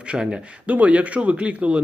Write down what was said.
Навчання. Думаю, якщо ви клікнули.